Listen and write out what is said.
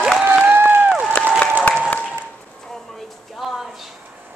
Oh my gosh.